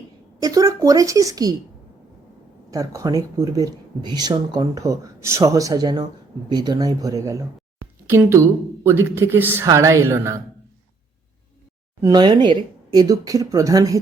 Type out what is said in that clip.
এ তোরা করেছিস কি? তার ক্ষণিক পূর্বের ভীষণ কণ্ঠ সহসা যেন বেদনায় ভরে গেল। কিন্তু ওদিক থেকে সাড়া এলো না। নয়নের এ দুঃখের প্রধান।